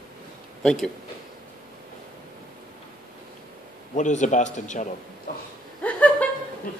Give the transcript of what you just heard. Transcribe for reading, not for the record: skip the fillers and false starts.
Thank you. What is a bastoncello?